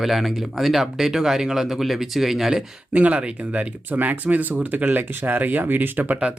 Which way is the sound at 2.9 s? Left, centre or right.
Right.